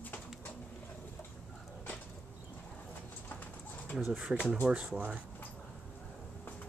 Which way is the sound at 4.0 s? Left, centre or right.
Centre.